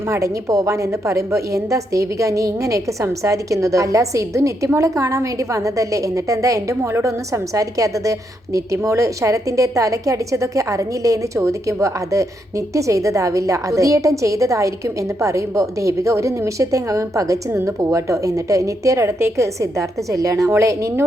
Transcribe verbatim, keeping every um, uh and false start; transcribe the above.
മടങ്ങി പോവാൻ എന്ന് പറയുമ്പോൾ എന്താ ദേവിക നീ ഇങ്ങനെയൊക്കെ സംസാരിക്കുന്നത്? അല്ല, സിദ്ധു നിത്യമോളെ കാണാൻ വേണ്ടി വന്നതല്ലേ, എന്നിട്ട് എന്താ എന്റെ മോളോടൊന്നും സംസാരിക്കാത്തത്? നിത്യമോള് ശരത്തിന്റെ തലയ്ക്ക് അടിച്ചതൊക്കെ അറിഞ്ഞില്ലേ എന്ന് ചോദിക്കുമ്പോൾ അത് നിത്യ ചെയ്തതാവില്ല, അത് സുധിയേട്ടൻ ചെയ്തതായിരിക്കും എന്ന് പറയുമ്പോൾ ദേവിക ഒരു നിമിഷത്തെ പകച്ചു നിന്ന് പോവാട്ടോ. എന്നിട്ട് നിത്യയുടെ അടുത്തേക്ക് സിദ്ധാർത്ഥ ചെല്ലാണ്. മോളെ, നിന്നോട്